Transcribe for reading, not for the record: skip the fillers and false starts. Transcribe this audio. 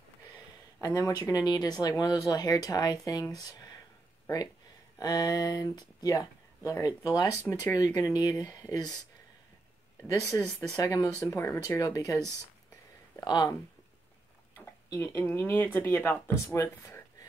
And then what you're going to need is like one of those little hair tie things, right? And yeah, alright, the last material you're going to need is, this is the second most important material because you need it to be about this width.